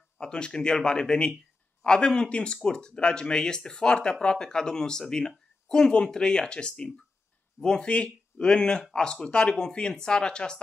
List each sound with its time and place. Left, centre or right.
0.2 s speech: centre